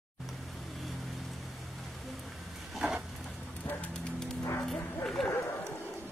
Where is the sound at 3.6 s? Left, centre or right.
Left.